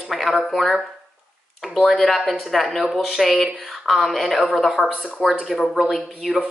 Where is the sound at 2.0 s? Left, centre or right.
Centre.